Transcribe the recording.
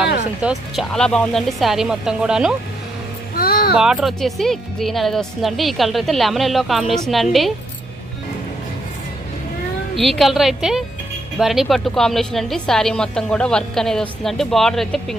కాంబినేషన్తో చాలా బాగుందండి శారీ మొత్తం కూడాను. బార్డర్ వచ్చేసి గ్రీన్ అనేది వస్తుందండి. ఈ కలర్ అయితే lemon yellow combination అండి. ఈ కలర్ అయితే భరణి పట్టు కాంబినేషన్ అండి. శారీ మొత్తం కూడా వర్క్ అనేది వస్తుందండి. బార్డర్ అయితే పింక్.